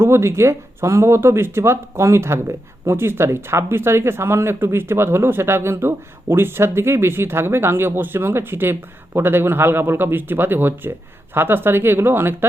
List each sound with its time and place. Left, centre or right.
0.0 s speech: right